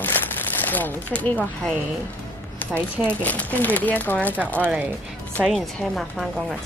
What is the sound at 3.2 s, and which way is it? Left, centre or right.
Speech, centre.